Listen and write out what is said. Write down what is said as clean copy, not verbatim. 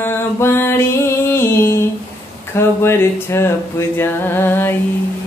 बाड़ी खबर छप जाई।